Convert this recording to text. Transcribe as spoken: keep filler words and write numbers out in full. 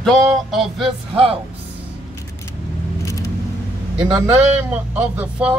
Door of this house. In the name of the Father.